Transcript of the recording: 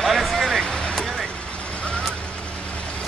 Vale, síguele, síguele.